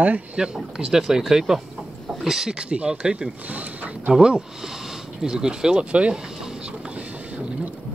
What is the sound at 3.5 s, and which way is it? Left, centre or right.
Speech, right.